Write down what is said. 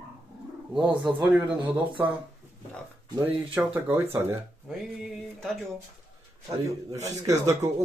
No, zadzwonił jeden hodowca. Tak. No i chciał tego ojca, nie? No i Tadziu. No i wszystko jest.